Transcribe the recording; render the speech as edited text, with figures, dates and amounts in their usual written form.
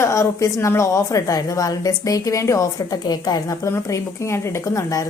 റുപ്പീസിന് നമ്മൾ ഓഫർ ഇട്ടായിരുന്നു. വാലന്റൈൻസ് ഡേക്ക് വേണ്ടി ഓഫർ ഇട്ട കേക്കായിരുന്നു. അപ്പോൾ നമ്മൾ പ്രീ ബുക്കിംഗ് ആയിട്ട് എടുക്കുന്നുണ്ടായിരുന്നു.